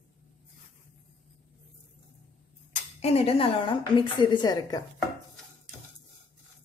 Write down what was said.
എന്നിട്ട് നല്ലോണം മിക്സ് ചെയ്ത് ചേർക്കുക.